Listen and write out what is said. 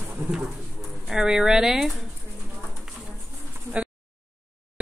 Are we ready?